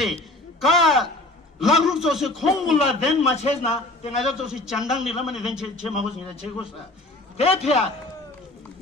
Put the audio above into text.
ཀ་ལག་རུག་ཙོགས་སེ་ཁོང་ཀུན་ལ་བདེན་མ་ཆེས་ན་དེ་ང་ཞ་ཙོགས་སེ་ཅན་དང་ནི་ལ་མ་ནི་བདེན་ཆེ་མ་དགོས་ངེ་ཆེ་དགོས་ས། དེ་ཕི་ཡ།